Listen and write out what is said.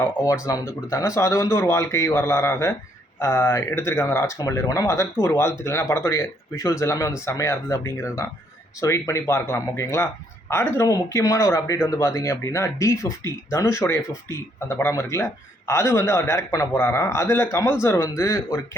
அவார்ட்ஸ்லாம் வந்து கொடுத்தாங்க. ஸோ அது வந்து ஒரு வாழ்க்கை வரலாறாக எடுத்திருக்காங்க ராஜ்கமல் நிறுவனம். அதற்கு ஒரு வாழ்த்துக்கள். ஏன்னா படத்துடைய விஷுவல்ஸ் எல்லாமே வந்து செம்மையாக இருந்தது அப்படிங்கிறது தான். ஸோ வெயிட் பண்ணி பார்க்கலாம், ஓகேங்களா? அடுத்து ரொம்ப முக்கியமான ஒரு அப்டேட் வந்து பார்த்தீங்க அப்படின்னா D50, தனுஷோடைய 50 அந்த படம் இருக்குல்ல, அது வந்து அவர் டைரக்ட் பண்ண போகிறாராம். அதில் கமல் சார் வந்து ஒரு